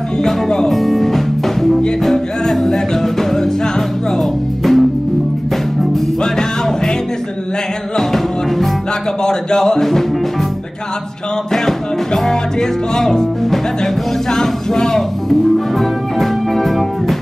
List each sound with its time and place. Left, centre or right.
0.2 s music: left
0.7 s music: centre
9.2 s music: centre
11.5 s music: centre
14.3 s speech: centre
15.8 s music: centre